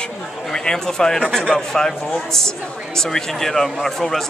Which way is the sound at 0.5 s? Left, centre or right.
Centre.